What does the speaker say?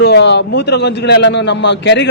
ಮೂತ್ರಗಂಜುಗಳೆಲ್ಲಾನು ನಮ್ಮ ಕೆರೆಗಳ.